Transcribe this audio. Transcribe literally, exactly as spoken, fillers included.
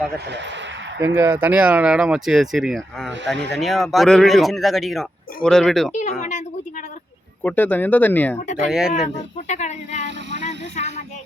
பக்கத்தில். எங்கள் தனியாக இடம் வச்சு வச்சுக்கிறீங்க? ஆ, தனி தனியாக ஒரு ஒரு வீட்டுக்கும். சின்னதாக கட்டிக்கிறோம். ஒரு ஒரு வீட்டுக்கும். குட்டியில கொண்டாந்து ஊற்றி கிடக்குறோம். குட்டை தண்ணி, எந்த தண்ணியா? குட்டை தண்ணி. ஏரியிலேருந்து. ஒரு குட்டை கிடக்குது, அதில் கொண்டாந்து சாமான்.